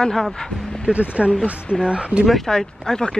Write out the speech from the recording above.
Habe. Die hat jetzt keine Lust mehr. Und die möchte halt einfach.